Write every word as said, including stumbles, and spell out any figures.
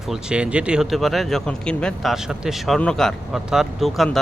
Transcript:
ফুল chain যেটি হতে পারে, যখন কিনবেন তার সাথে স্বর্ণকার অর্থাৎ দোকানদার।